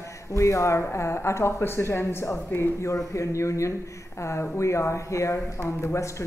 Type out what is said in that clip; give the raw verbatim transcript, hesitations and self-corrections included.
We are uh, at opposite ends of the European Union. Uh, we are here on the western